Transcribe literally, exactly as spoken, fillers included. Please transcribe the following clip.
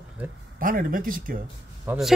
네? 바늘이 몇 개씩 껴요? 바늘에.